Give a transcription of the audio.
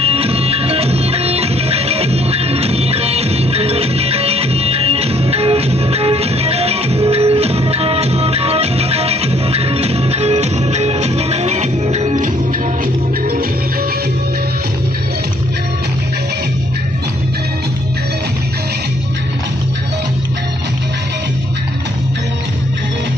(no speech)